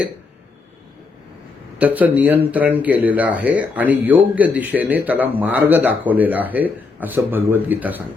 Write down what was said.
त्याचं नियंत्रण केलेलं आहे आणि योग्य दिशेने त्याला मार्ग दाखवलेला आहे, असं भगवद्गीता सांगते.